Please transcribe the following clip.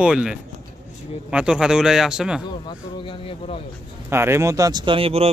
Полный. Motor ходовой lar yaxshimi? Zo'r, motor olganiga bir oy. Ha, remontdan chiqqaniga bir oy.